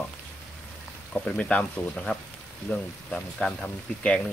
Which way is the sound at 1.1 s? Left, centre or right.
Centre.